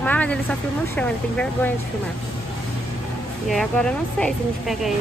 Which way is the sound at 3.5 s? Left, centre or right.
Centre.